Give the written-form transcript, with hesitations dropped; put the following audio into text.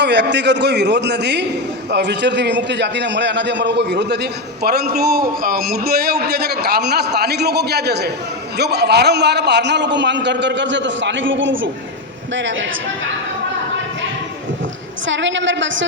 વ્યક્તિગત કોઈ વિરોધ નથી. વિચરતી વિમુક્તિ જાતિને મળે એનાથી અમારો કોઈ વિરોધ નથી, પરંતુ મુદ્દો એ ઉપજે છે કે ગામના સ્થાનિક લોકો ક્યાં જશે? જો વારંવાર બહારના લોકો માંગ કર કર કરશે તો સ્થાનિક લોકોનું શું? બરાબર છે. Survey number 200.